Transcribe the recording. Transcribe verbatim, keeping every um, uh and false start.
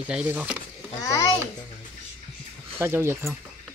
Chạy đi con. Có chỗ giật không?